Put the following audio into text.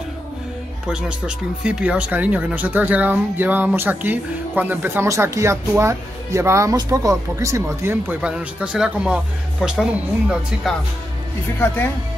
Pues nuestros principios, cariño, que nosotros llevábamos aquí, cuando empezamos aquí a actuar, llevábamos poco, poquísimo tiempo y para nosotros era como, pues todo un mundo, chica. Y fíjate.